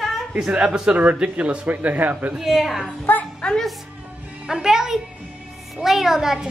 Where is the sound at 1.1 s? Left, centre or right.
Centre.